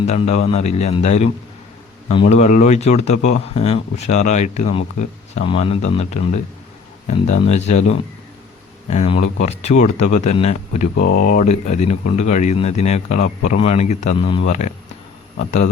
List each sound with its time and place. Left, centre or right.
0.0 s speech: left
10.9 s speech: left